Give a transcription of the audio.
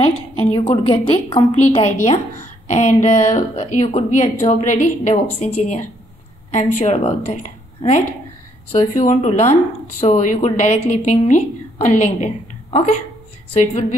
Right? And you could get the complete idea, and you could be a job ready DevOps engineer. I'm sure about that, right? So if you want to learn, so you could directly ping me on LinkedIn. Okay, so it would be